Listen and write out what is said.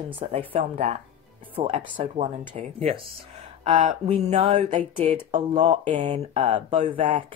That they filmed at for episode 1 and 2. Yes. We know they did a lot in Bovec